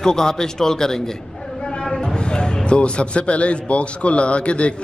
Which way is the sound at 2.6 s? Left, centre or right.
Left.